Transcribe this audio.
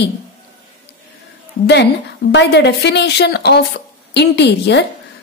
Then by the definition of interior,